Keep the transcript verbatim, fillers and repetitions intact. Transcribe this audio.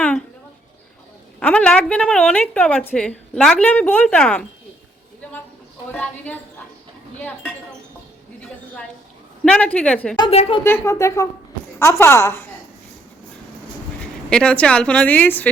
আমার লাগবে না, আমার অনেক টব আছে, লাগলে আমি বলতাম। না না ঠিক আছে, দেখো দেখো দেখো আফা, এটা হচ্ছে আলপনা দি।